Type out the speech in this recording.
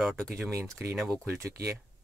Auto की जो main screen है वो खुल चुकी है।